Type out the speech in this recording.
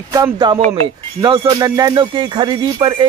कम दामों में 999 की खरीदी पर।